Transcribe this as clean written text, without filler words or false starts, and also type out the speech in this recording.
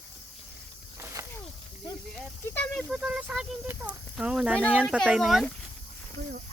Tita, may putol na saging dito. Oh, wala na yan. Patay na yan.